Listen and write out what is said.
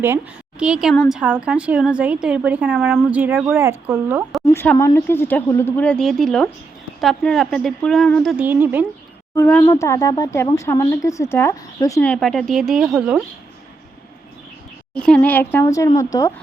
কে কেমন ঝাল খান সেই অনুযায়ী। তো এরপর এখানে আমার আম্মু জিরা গুঁড়ো অ্যাড করলো এবং সামান্য কিছুটা হলুদ গুঁড়ো দিয়ে দিল। তো আপনারা আপনাদের পরিমাণ মতো দিয়ে নেবেন। পরিমাণ মতো আদা বাটা এবং সামান্য কিছুটা রসুনের বাটা দিয়ে দিয়ে হলো। এখানে 1 চামচের মতো।